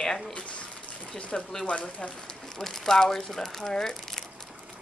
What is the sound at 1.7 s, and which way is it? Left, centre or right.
Speech, left.